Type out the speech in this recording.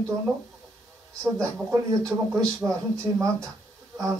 Doono 310 qoys baa runtii maanta aan.